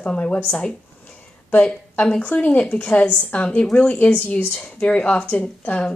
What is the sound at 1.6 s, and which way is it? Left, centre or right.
Speech, left.